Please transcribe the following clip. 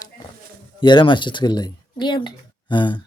ইয়ারে মারছত কেলাই? রিয়ান। হ্যাঁ।